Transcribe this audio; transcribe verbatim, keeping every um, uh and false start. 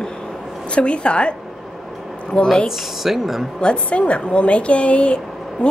So we thought we'll Let's make sing them. Let's sing them. We'll make a